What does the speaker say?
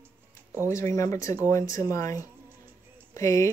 Always remember to go into my page.